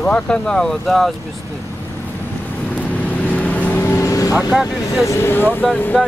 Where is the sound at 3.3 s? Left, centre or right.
Centre.